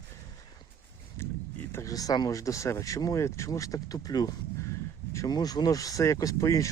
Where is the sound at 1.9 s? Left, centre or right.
Left.